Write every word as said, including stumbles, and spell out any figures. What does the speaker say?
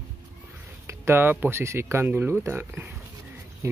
Kita posisikan dulu.